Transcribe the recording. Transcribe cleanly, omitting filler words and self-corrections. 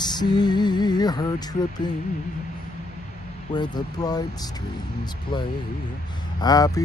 See her tripping where the bright streams play. Happy.